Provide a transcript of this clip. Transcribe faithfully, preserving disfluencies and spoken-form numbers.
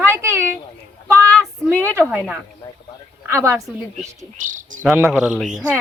হয় কি পাঁচ মিনিটও হয় না, আবার চুলির বৃষ্টি। রান্না করার লাগে। হ্যাঁ।